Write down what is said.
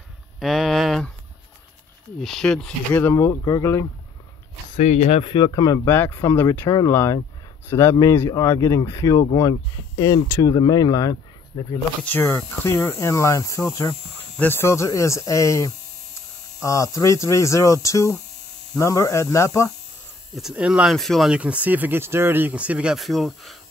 And you should hear the gurgling. See, you have fuel coming back from the return line, so that means you are getting fuel going into the main line. And if you look at your clear inline filter, this filter is a 3302 number at Napa. It's an inline fuel line. You can see if it gets dirty. You can see if it got fuel.